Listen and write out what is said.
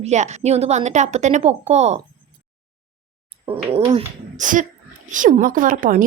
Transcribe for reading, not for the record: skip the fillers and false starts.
ഇല്ല, നീ ഒന്ന് വന്നിട്ട് അപ്പം തന്നെ പൊക്കോ. ഓ ഛെ, ഈ ഉമ്മക്ക് വേറെ പണി.